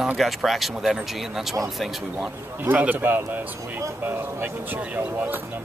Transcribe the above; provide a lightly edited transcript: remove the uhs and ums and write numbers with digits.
Guys practicing with energy, and that's one of the things we want. You talked about last week about making sure y'all watch the number.